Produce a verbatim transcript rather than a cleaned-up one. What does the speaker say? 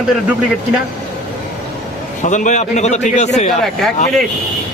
এটা ডুপ্লিকেট কিনা? হাসান ভাই, আপনার কথা ঠিক আছে। এক মিনিট।